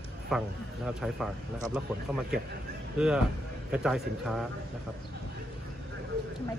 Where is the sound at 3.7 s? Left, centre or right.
Centre.